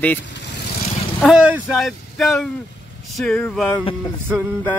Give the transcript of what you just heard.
Satyam Shivam Sundar.